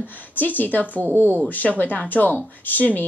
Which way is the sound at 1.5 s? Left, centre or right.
Left.